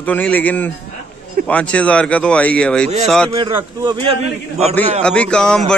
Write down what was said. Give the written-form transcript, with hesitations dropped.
तो नहीं, लेकिन 5-6 हजार का तो आ ही गया भाई। साथ रख तू अभी अभी। अभी अभी काम।